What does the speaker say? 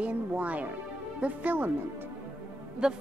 Thin wire, the filament. The